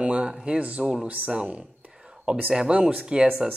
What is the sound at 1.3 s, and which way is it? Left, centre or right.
Speech, right.